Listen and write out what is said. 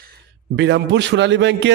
বিরামপুর সোনালী ব্যাংকের।